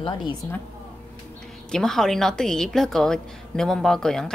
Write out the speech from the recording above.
Lotties na. Ces muab hau li no twj ywm ib pliag kom nws npau npau kom